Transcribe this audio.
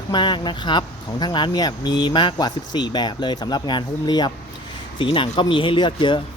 มากๆนะครับ ของทางร้านเนี่ยมีมากกว่า 14 แบบเลยสำหรับงานหุ้มเรียบ สีหนังก็มีให้เลือกเยอะ